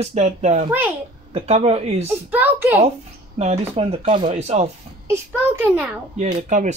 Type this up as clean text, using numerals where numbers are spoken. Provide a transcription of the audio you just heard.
That Wait, the cover is it's broken. Off. Now this one, the cover is off. It's broken now. Yeah, the cover is.